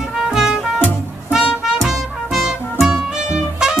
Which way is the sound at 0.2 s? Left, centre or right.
Centre.